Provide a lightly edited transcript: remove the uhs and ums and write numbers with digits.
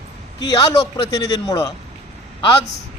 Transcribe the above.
की या लोकप्रतिनिधींमुळं आज.